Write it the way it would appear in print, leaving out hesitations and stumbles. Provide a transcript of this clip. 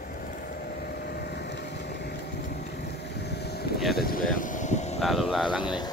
Ini ada juga yang lalu lalang ini.